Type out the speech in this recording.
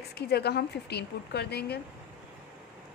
X की जगह हम 15 पुट कर देंगे।